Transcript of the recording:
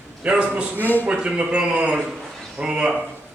Я розпочну, потім, напевно, голова.